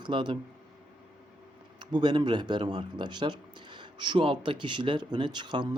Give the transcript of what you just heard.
Tıkladım. Bu benim rehberim arkadaşlar. Şu altta kişiler, öne çıkanlar.